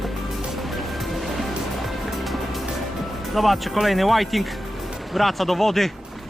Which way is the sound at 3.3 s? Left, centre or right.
Centre.